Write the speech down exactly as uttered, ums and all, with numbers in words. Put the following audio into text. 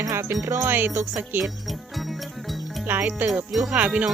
ค่ะเป็นรอยตกสะเก็ด หลายเติบอยู่ค่ะพี่น้อง